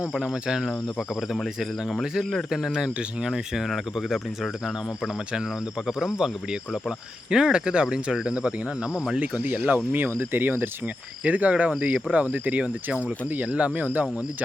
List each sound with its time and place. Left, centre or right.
0.2 s speech: centre
0.9 s speech: centre
2.5 s speech: centre
6.0 s speech: centre
9.4 s speech: right
11.3 s speech: right